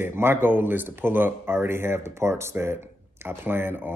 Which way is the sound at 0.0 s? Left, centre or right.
Right.